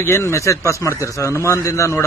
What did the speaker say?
ಏನ್ message pass ಮಾಡ್ತೀರಾ sir? ಅನುಮಾನದಿಂದ ನೋಡ.